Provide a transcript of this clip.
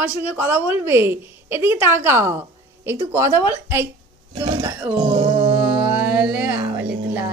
আমার সঙ্গে কথা বলবে? এদিকে তাকাও, একটু কথা বল। এই তুমি। ও।